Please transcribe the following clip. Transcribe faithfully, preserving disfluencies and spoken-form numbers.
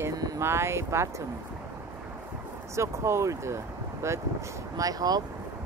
In my bottom. So cold, but my hope.